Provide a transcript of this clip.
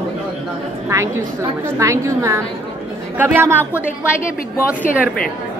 Thank you so much, thank you ma'am. कभी हम आपको देख पाएंगे बिग बॉस के घर पे?